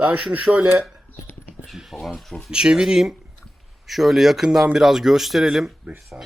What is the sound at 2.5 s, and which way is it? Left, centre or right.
Speech, centre.